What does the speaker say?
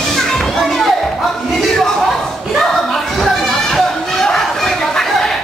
まっすぐだ。まっすぐ。